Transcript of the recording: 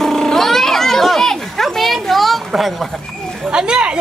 เครื่องบินเครื่องบินเครื่องบินถูก แป้งมา อันเนี้ย